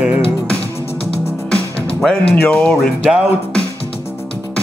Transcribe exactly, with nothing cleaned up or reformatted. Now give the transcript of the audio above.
And when you're in doubt,